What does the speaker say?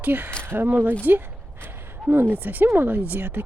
Такі молоді, ну не зовсім молоді, а такі.